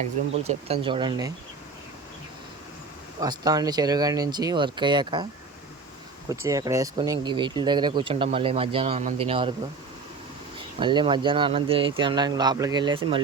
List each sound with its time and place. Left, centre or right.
0.0 s speech: right
3.2 s speech: centre
6.2 s speech: centre
10.8 s speech: centre